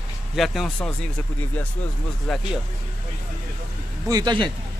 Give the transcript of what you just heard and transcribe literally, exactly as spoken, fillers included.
Já tem um sonzinho, você podia ouvir as suas músicas aqui, ó. Bonito, tá, gente?